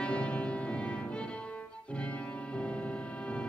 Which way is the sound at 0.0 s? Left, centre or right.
Centre.